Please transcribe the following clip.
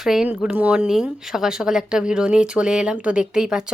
Friend, good morning. সকাল সকাল একটা ভিডিও নিয়ে চলে এলাম। তো দেখতেই পাচ্ছ।